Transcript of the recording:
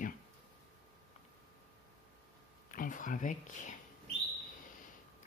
On fera avec.